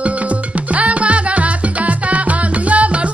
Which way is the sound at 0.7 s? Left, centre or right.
Right.